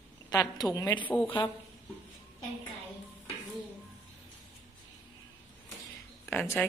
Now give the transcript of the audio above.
ตัดถุงเม็ดฟูกครับ กรรไกรนี่ การใช้